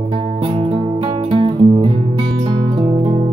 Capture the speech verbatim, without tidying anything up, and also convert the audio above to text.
(no speech)